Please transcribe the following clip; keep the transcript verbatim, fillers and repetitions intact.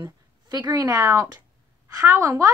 Figuring out how and what.